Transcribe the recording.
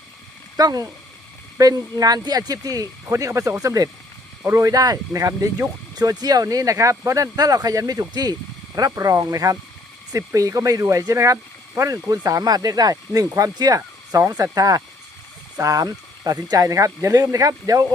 ต้อง เป็นงานที่อาชีพที่คนที่เขาประสบความสำเร็จ รวยได้นะครับในยุคโซเชียลนี้นะครับ เพราะฉะนั้นถ้าเราขยันไม่ถูกที่รับรองนะครับ10 ปีก็ไม่รวยใช่ไหมครับ เพราะฉะนั้นคุณสามารถเลือกได้ 1 ความเชื่อ 2ศรัทธา 3 ตัดสินใจนะครับ อย่าลืมนะครับเดี๋ยว